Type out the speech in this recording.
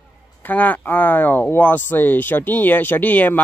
看看，哎呦，哇塞，小丁爷，小丁爷。